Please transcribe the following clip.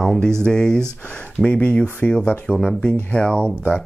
These days. Maybe you feel that you're not being held, that